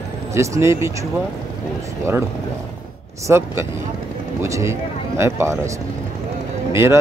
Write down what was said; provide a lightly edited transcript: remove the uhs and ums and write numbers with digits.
जिसने भी छुआ वो स्वर्ण हुआ। सब कहें मुझे मैं पारस हूँ, मेरा।